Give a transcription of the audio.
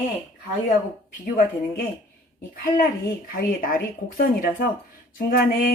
가위하고 비교가 되는 게 이 칼날이, 가위의 날이 곡선이라서 중간에